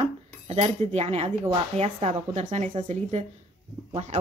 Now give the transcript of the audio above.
Haddaa rabtid, yacni adiga waa qiyaastaada ku darsanaysaa saliidda. Wax.